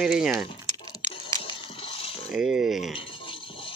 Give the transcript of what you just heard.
Rinyan.